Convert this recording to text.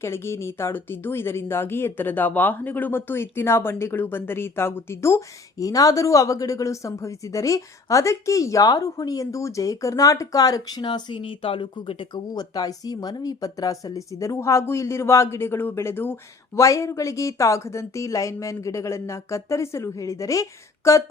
ಕೆಳಗೆ ನೇತಾಡುತ್ತಿದ್ದು, ಇದರಿಂದಾಗಿ ಎತ್ತರದ ವಾಹನಗಳು ಮತ್ತು ಎತ್ತಿನ ಬಂಡೆಗಳು ಬಂದರೆ ತಾಗುತ್ತಿದ್ದು, ಏನಾದರೂ ಅವಘಡಗಳು ಸಂಭವಿಸಿದರೆ ಅದಕ್ಕೆ ಯಾರು ಹೊಣೆ ಎಂದು ಜಯ ಕರ್ನಾಟಕ ರಕ್ಷಣಾ ಸೇನೆ ತಾಲೂಕು ಘಟಕವು ಒತ್ತಾಯಿಸಿ ಮನವಿ ಪತ್ರ ಸಲ್ಲಿಸಿದರು. ಹಾಗೂ ಇಲ್ಲಿರುವ ಗಿಡಗಳು ಬೆಳೆದು ವೈರುಗಳಿಗೆ ತಾಗದಂತೆ ಲೈನ್ಮ್ಯಾನ್ ಗಿಡಗಳನ್ನು ಕತ್ತರಿಸಲು ಹೇಳಿದರೆ.